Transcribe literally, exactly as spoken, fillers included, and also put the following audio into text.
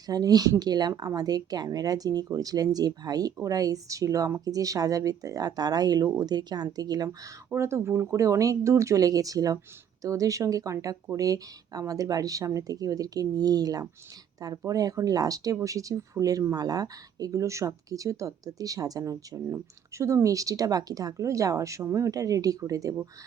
এখানে গেলাম, আমাদের ক্যামেরা যিনি করেছিলেন যে ভাই, ওরা এসছিলো আমাকে যে সাজাবে তারা এলো, ওদেরকে আনতে গেলাম। ওরা তো ভুল করে অনেক দূর চলে গেছিলো, তো ওদের সঙ্গে কন্ট্যাক্ট করে আমাদের বাড়ির সামনে থেকে ওদেরকে নিয়ে এলাম। তারপরে এখন লাস্টে বসেছি ফুলের মালা, এগুলো সব কিছু তত্ত্বতে সাজানোর জন্য। শুধু মিষ্টিটা বাকি থাকলো, যাওয়ার সময় ওটা রেডি করে দেবো।